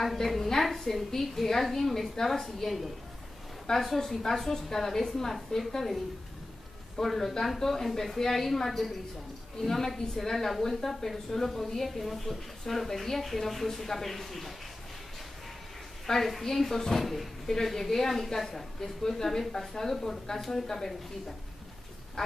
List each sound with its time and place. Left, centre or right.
0.0 s a woman's voice: centre
7.0 s a woman's voice: centre
16.1 s a woman's voice: centre